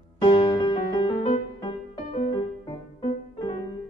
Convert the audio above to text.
(no speech)